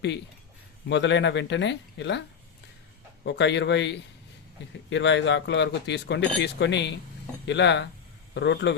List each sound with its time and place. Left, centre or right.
0.9 s speech: left
3.2 s a man's voice: left